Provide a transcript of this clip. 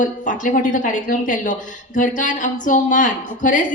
फाटले फावटी तो कार्यक्रम केल्लो, घरकान्न आमचो मान, खरेंच.